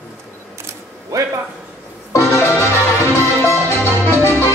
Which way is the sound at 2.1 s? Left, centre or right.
Left.